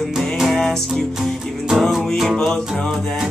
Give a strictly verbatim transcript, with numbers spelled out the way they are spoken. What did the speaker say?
They ask you, even though we both know that.